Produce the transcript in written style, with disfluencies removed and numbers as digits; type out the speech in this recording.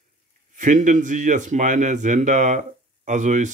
Finden Sie jetzt meine Sender, also ist.